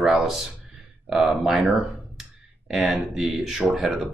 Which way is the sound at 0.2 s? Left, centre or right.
Centre.